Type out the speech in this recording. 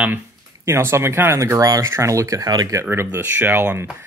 You know, so I've been kind of in the garage trying to look at how to get rid of this shell, and